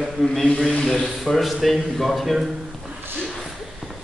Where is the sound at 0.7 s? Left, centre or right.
Centre.